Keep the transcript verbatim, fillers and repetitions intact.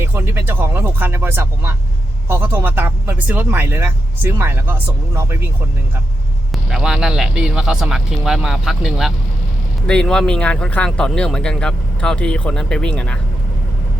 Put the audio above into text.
คนที่เป็นเจ้าของรถหกคันในบริษัทผมอะพอเขาโทรมาตามมันไปซื้อรถใหม่เลยนะ ซื้อใหม่แล้วก็ส่งลูกน้องไปวิ่งคนหนึ่งครับ แต่ว่านั่นแหละได้ยินว่าเขาสมัครทิ้งไว้มาพักหนึ่งแล้ว ได้ยินว่ามีงานค่อนข้างต่อเนื่องเหมือนกันครับ เท่าที่คนนั้นไปวิ่งอะนะ